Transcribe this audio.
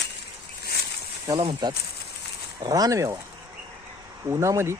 त्याला म्हणतात रानमेवा. उन्हामध्ये.